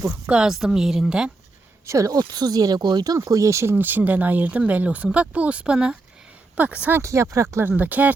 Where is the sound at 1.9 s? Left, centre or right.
Right.